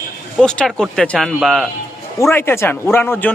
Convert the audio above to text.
Poster করতে চান বা উড়াইতে চান, উড়ানোর জন্য।